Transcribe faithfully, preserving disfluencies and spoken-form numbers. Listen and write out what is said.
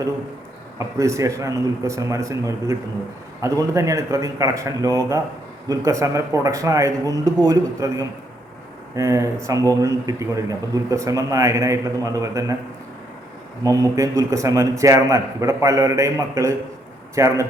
ഒരു അപ്രീസിയേഷനാണ് ദുൽഖർ സൽമാൻ സിനിമകൾക്ക് കിട്ടുന്നത്. അതുകൊണ്ട് തന്നെയാണ് ഇത്രയധികം കളക്ഷൻ, ലോക ദുൽഖർ സൽമാൻ പ്രൊഡക്ഷൻ ആയതുകൊണ്ട് പോലും ഇത്രയധികം സംഭവങ്ങൾ കിട്ടിക്കൊണ്ടിരിക്കുന്നത്. അപ്പോൾ ദുൽഖർ സൽമാൻ നായകനായിട്ടുള്ളതും അതുപോലെ തന്നെ മമ്മൂക്കയും ദുൽഖർ സൽമാനും ചേർന്നാൽ, ഇവിടെ പലരുടെയും മക്കൾ ചേർന്നിട്ട്.